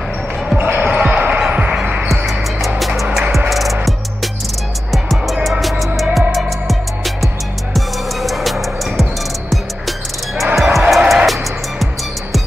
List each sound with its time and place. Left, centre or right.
0.6 s basketball bounce: right
3.2 s music: centre
4.9 s music: centre